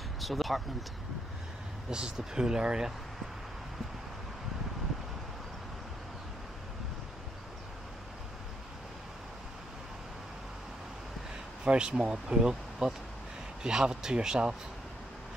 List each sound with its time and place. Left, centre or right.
0.2 s speech: centre
1.9 s speech: centre
11.6 s speech: centre